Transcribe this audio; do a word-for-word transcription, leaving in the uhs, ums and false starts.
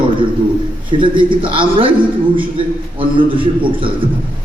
অর্জন করবো, সেটা দিয়ে কিন্তু আমরাই হয়তো ভবিষ্যতে অন্য দেশের পোর্ট চালাতে পারবো।